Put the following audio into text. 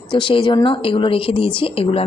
তো সেই জন্য এগুলো রেখে দিয়েছি, এগুলো।